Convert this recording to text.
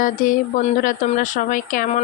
রাধে বন্ধুরা, তোমরা সবাই কেমন?